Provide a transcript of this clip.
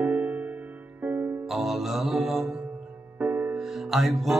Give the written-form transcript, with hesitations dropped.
All alone, I walk.